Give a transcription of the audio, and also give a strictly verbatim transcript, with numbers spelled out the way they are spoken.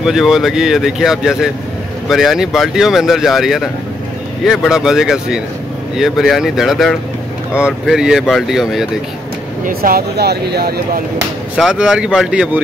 मुझे वो लगी, ये देखिए आप, जैसे बिरयानी बाल्टियों में अंदर जा रही है ना, ये बड़ा मज़े का सीन है। ये बिरयानी धड़ाधड़ और फिर ये बाल्टियों में, ये देखिए। ये सात हज़ार की जा रही है बाल्टी। सात हज़ार की बाल्टी है पूरी।